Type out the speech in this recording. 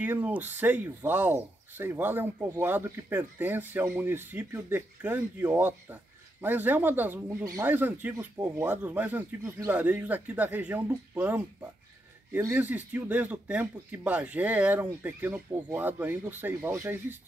No Seival. Seival é um povoado que pertence ao município de Candiota, mas é um dos mais antigos povoados, mais antigos vilarejos aqui da região do Pampa. Ele existiu desde o tempo que Bagé era um pequeno povoado ainda, o Seival já existia.